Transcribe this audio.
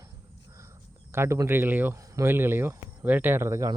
காட்டுப்பன்றிகளையோ முயல்களையோ வேட்டையாடுறதுக்கு.